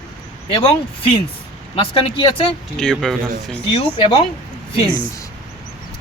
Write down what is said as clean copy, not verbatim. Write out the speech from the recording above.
এবং ফিন্স। মাঝখানে কি আছে? টিউব এবং ফিন্স। টিউব এবং ফিন্স।